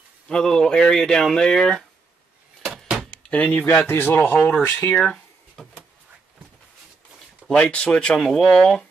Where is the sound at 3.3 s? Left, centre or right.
Left.